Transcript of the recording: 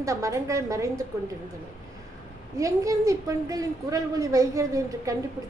மரங்கள் மறைந்து கொண்டிருந்தன. எங்கிருந்து இப்பெண்களின் குரல் ஒலி வருகிறது என்று கண்டுபிடித்து.